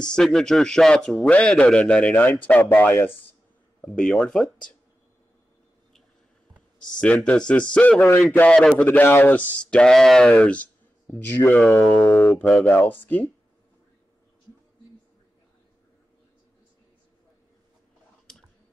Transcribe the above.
Signature Shots red out of 99, Tobias Bjornfot. Synthesis Silver Ink Auto for the Dallas Stars, Joe Pavelski.